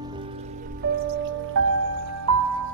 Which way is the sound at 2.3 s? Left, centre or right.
Right.